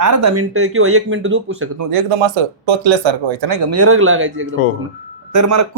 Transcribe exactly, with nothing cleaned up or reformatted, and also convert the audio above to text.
अर्धा मिनिट किंवा एक मिनिट झोपू शकत नव्हतं, एकदम असं टोचल्यासारखं व्हायचं नाही का, म्हणजे रग लागायची एकदम हो, हो. पूर्ण. तर मला.